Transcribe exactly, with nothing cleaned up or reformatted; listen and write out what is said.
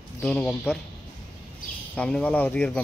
दोनों बम्पर, सामने वाला और रियर बम्पर।